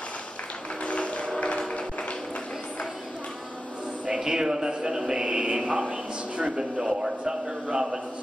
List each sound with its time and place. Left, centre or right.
0.8 s music: left
4.1 s a man's voice: right
5.3 s speech: right
6.5 s a man's voice: right